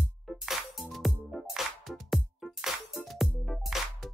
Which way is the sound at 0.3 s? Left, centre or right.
Centre.